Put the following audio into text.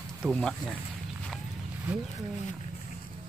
Tumaknya.